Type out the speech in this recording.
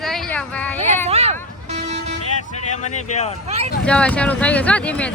જોઈ લો ભાઈ, જવા શરૂ થઈ ગયું છે ધીમે.